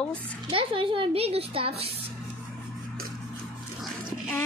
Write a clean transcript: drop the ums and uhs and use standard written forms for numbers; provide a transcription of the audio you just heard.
That one's my big stuffs.